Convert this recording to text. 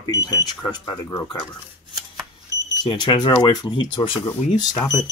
Being pinched, crushed by the grill cover. Stand transfer away from heat source of grill. Will you stop it?